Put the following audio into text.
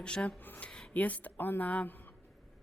Także jest ona.